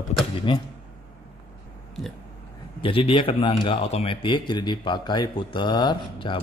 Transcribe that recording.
Putar gini. Ya. Jadi dia karena nggak otomatis, jadi dipakai putar, cabut.